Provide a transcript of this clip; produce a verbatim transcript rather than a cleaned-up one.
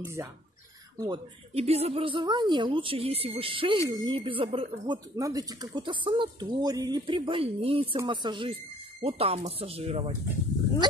Нельзя. Вот. И без образования лучше, если вы шею не без обра... Вот надо идти в какой-то санаторий или при больнице массажист. Вот там массажировать. Ну,